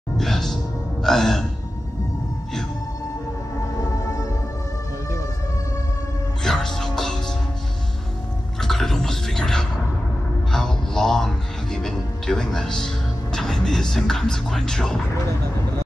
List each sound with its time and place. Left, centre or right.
0.2 s music: centre
3.9 s music: left
6.4 s music: centre
8.5 s a sound: centre
10.5 s music: centre